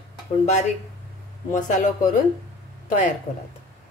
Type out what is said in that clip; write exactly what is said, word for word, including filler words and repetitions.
पूण बारीक मसालो करून तयार करात.